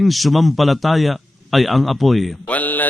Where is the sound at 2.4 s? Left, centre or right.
Left.